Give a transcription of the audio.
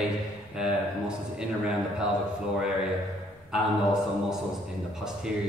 Muscles in around the pelvic floor area and also muscles in the posterior.